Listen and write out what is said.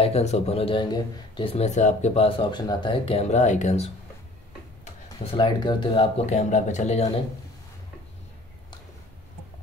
Icons open हो जाएंगे, जिसमें से आपके पास ऑप्शन आता है कैमरा आइकन्स। तो स्लाइड करते हुए आपको कैमरा पे चले जाना है।